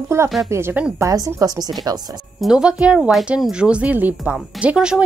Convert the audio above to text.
গুলো আপনারা পেয়ে যাবেন Biogen cosmeceuticals. Novacare white and rosy lip balm, যে কোনো সময়।